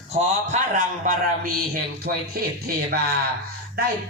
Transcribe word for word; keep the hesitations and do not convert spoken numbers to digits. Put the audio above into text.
ขอพระรังบารมีแห่งทวยเทพเทวา ได้